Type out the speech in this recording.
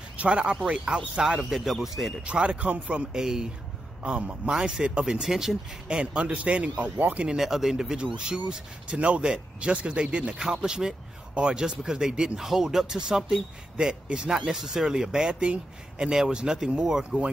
Try to operate outside of that double standard. Try to come from a mindset of intention and understanding or walking in that other individual's shoes to know that just because they didn't accomplish it or just because they didn't hold up to something, that it's not necessarily a bad thing, and there was nothing more going